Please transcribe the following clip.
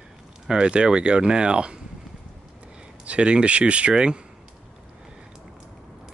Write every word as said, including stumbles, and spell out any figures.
All right, there we go now. It's hitting the shoestring.